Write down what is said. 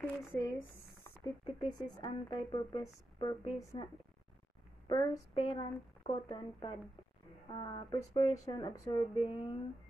Pieces, 50 pieces anti-perspirant cotton pad, perspiration absorbing.